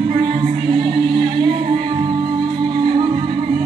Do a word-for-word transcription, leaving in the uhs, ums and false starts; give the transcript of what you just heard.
Impress me at all.